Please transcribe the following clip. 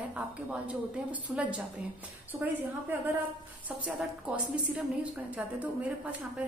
आपके बाल जो होते हैं वो सुलझ जाते हैं। सो गाइस, यहाँ पे अगर आप सबसे ज्यादा कॉस्टली सीरम नहीं यूज करना चाहते तो मेरे पास यहाँ पे